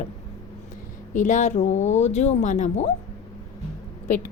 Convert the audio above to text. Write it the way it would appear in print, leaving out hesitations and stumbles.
ఇలా రోజు మనము.